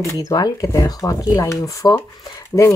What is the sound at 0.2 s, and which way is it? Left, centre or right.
Speech, left.